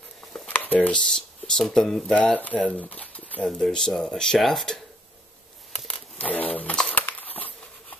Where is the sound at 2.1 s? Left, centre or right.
Left.